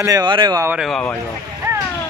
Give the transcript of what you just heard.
अरे वाह, अरे वाह, वाह, वाह।